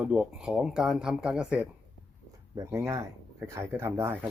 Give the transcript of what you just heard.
ะดวกของการทำการเกษตร แบบง่ายๆ ใครๆก็ทำได้ครับ